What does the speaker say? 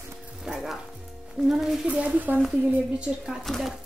Raga, non avete idea di quanto io li abbia cercati da